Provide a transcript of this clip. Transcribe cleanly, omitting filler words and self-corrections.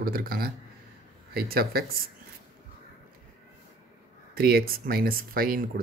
கொடுத்துருக்காங்க? H of x 3x minus 5ன்னு.